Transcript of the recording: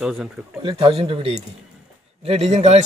1050. Only 1050 ఇది. ఇట్లా design colour.